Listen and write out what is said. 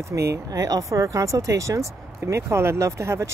With me. I offer consultations. Give me a call. I'd love to have a